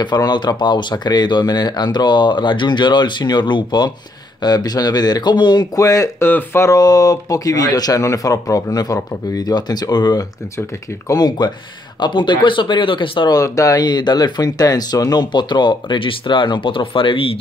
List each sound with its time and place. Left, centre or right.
0.0 s speech: left
4.4 s speech: left
5.8 s speech: left
6.2 s speech: left
6.6 s speech: left
12.0 s speech: left
13.3 s speech: left
13.8 s speech: left